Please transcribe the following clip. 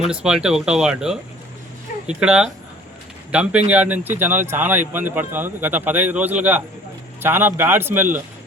Municipality 1వ ward. ఇక్కడ dumping yard నుంచి జనాలు చాలా ఇబ్బంది పడుతున్నారు. గత 15 రోజులుగా చాలా బ్యాడ్ స్మెల్.